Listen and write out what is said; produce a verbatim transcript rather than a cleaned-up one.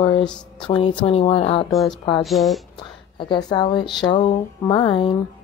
twenty twenty-one Outdoors Project. I guess I would show mine.